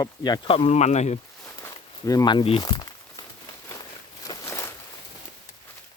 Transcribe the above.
อยากชอบมันนะ มันดี